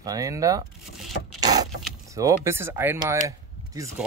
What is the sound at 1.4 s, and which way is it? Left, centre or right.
Vehicle, centre.